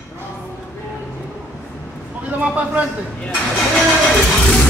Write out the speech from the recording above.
Un poquito más para frente.